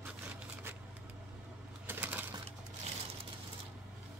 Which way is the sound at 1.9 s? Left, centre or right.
Right.